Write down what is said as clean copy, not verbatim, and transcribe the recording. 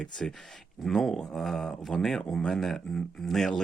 Ну, вони у мене не.